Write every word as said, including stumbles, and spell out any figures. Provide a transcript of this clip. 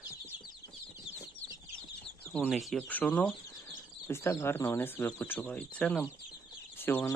У них є пшоно. Ось так гарно вони себе почувають. Це нам всього.